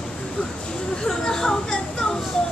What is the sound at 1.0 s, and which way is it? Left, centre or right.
Speech, centre.